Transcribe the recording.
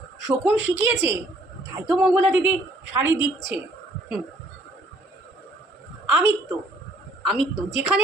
শকুন শিখিয়েছে, তাই তো মঙ্গলা দিদি শাড়ি দিচ্ছে। আমিত্ব, আমিত্ব যেখানে।